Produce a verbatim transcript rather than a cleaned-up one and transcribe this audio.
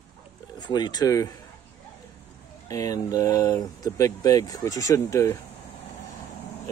forty-two and uh, the big big, which you shouldn't do.